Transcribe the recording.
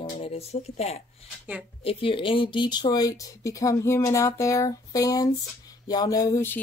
What it is. Look at that. Yeah. If you're any Detroit Become Human out there fans, y'all know who she